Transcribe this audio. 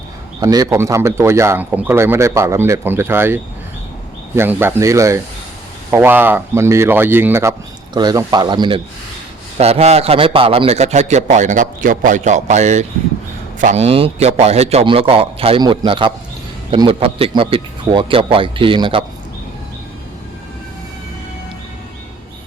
อันนี้ผมทำเป็นตัวอย่าง ผมก็เลยไม่ได้ปะลามิเนตผมจะใช้ อย่างแบบนี้เลย เพราะว่ามันมีรอยยิงนะครับ ก็เลยต้องปะลามิเนต แต่ถ้าใครไม่ปะลามิเนตก็ใช้เกลียวปล่อยนะครับ เกลียวปล่อยเจาะไป ฝังเกลียวปล่อยให้จมแล้วก็ใช้หมุดนะครับ เป็นหมุดพลาสติกมาปิดหัวเกลียวปล่อยอีกทีนะครับ